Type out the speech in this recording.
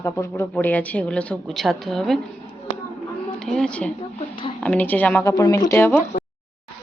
কাপড় পুরো পড়ে আছে, এগুলো সব গুছাতে হবে, ঠিক আছে? আমি নিচে জামা কাপড় মিলতে যাবো।